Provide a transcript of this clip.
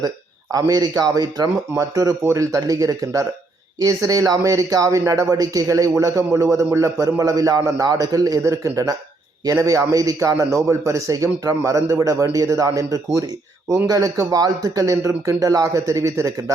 அமெரிக்காவை ட்ரம்ப் மற்றொரு போரில் தள்ளியிருக்கின்றார். இஸ்ரேல் அமெரிக்காவின் நடவடிக்கைகளை உலகம் முழுவதும் உள்ள பெருமளவிலான நாடுகள் எதிர்க்கின்றன. எனவே அமைதிக்கான நோபல் பரிசையும் ட்ரம்ப் மறந்துவிட வேண்டியதுதான் என்று கூறி உங்களுக்கு வாழ்த்துக்கள் என்றும் கிண்டலாக தெரிவித்திருக்கின்றார்.